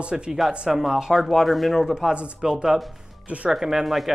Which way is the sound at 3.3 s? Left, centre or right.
Right.